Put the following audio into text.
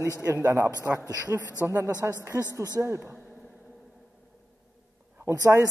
Nicht irgendeine abstrakte Schrift, sondern das heißt Christus selber. Und sei es